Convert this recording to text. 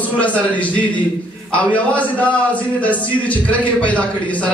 سوره سره نږدې دي او یوازې دا ځینې دسیسې دي چې کرکې پیدا کړي سره.